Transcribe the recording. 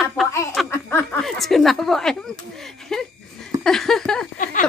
Chư nả bố em.